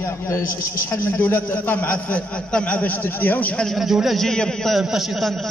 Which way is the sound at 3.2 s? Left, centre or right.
Left.